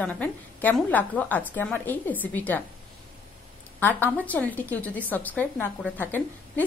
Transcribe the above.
জানাবেন কেমন লাগলো আজকে আমার এই রেসিপিটা। আর আমার চ্যানেলটি কেউ যদি সাবস্ক্রাইব না করে থাকেন, প্লিজ।